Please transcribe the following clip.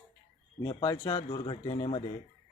नेपाळच्या दुर्घटनेमध्ये.